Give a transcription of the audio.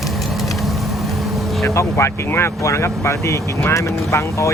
จะต้องกวาดกิ่งไม้ก่อนนะครับ บางทีกิ่งไม้มันบังตอ